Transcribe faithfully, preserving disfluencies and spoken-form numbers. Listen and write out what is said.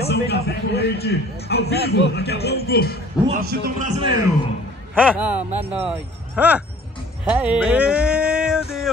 São Café com Leite, ao vivo, daqui a pouco, Washington Brasileiro. Hã? Chama, é nóis. Hã? É ele. Meu Deus.